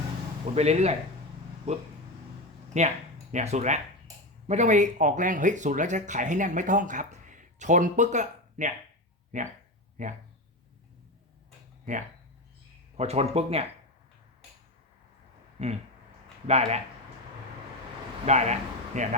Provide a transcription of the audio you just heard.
หมุนไปเรื่อยๆ ปุ๊บ เนี่ยสุดแล้ว ไม่ต้องไปออกแรงเฮ้ยสุดแล้วจะไขให้แน่นไม่ต้องครับ ชนปุ๊บก็เนี่ย พอชนปุ๊บเนี่ย ได้แล้ว ได้แล้วเนี่ย